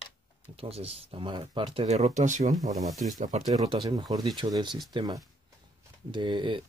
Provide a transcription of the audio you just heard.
Entonces, la parte de rotación, o la matriz, la parte de rotación, mejor dicho, del sistema de